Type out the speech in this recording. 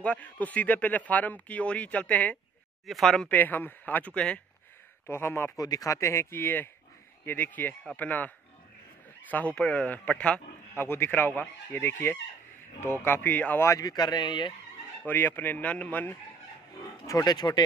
तो सीधे पहले फार्म की ओर ही चलते हैं। ये फार्म पे हम आ चुके हैं, तो हम आपको दिखाते हैं कि ये देखिए अपना साहू पट्ठा आपको दिख रहा होगा, ये देखिए। तो काफ़ी आवाज़ भी कर रहे हैं ये, और ये अपने नन मन छोटे छोटे।